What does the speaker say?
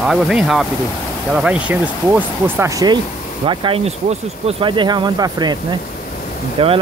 A água vem rápido, ela vai enchendo os poços, o poço tá cheio, vai caindo os poços, os poços vai derramando para frente, né? Então ela